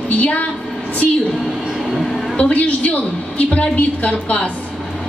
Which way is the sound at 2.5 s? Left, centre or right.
Left.